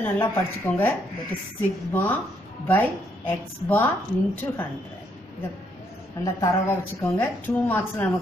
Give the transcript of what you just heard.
நல்லா படிச்சுக்கோங்க. That is sigma by x bar into 100. இதை நல்லா தரவாக வச்சுக்கோங்க. 2 மார்க்ஸ் நமக்கு.